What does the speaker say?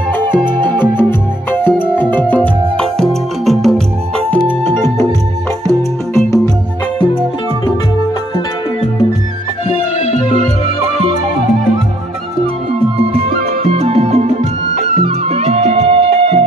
(no speech)